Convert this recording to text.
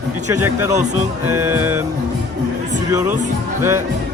İçecekler olsun sürüyoruz ve.